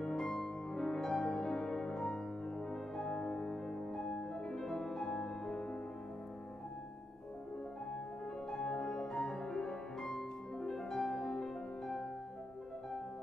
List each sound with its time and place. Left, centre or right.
0.0 s music: centre
8.5 s music: centre